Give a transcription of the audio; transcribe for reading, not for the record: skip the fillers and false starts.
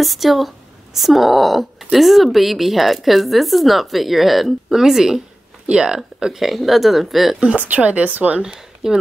It's still small. This is a baby hat because this does not fit your head. Let me see. Yeah, okay, that doesn't fit. Let's try this one. Even